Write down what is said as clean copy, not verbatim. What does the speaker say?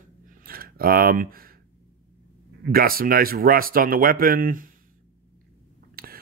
Got some nice rust on the weapon.